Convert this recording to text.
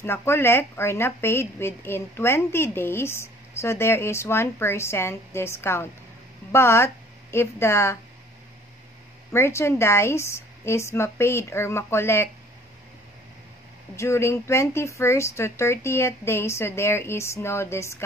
Na-collect or na-paid within 20 days, so there is 1% discount. But if the merchandise is ma-paid or ma-collect during 21st to 30th day, so there is no discount.